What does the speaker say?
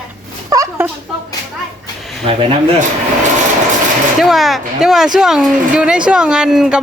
ไปนำเด้อ จังว่าช่วงอยู่ในช่วงอันกำ